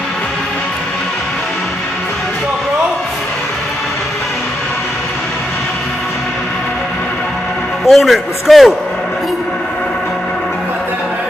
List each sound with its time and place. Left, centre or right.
7.8 s a man's voice: centre